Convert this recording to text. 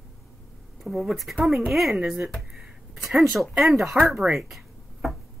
But what's coming in is a potential end to heartbreak.